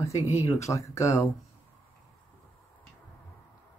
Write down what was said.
I think he looks like a girl.